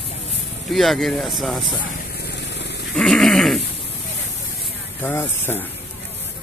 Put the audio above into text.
တွေ့ရခဲ့တဲ့အစားအစာဒါကဆန်။